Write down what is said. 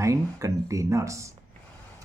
9 containers.